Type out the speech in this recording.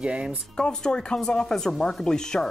Games, Golf Story comes off as remarkably sharp.